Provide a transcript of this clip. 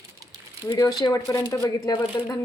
Video शेवटपर्यंत बघितल्याबद्दल धन्यवाद.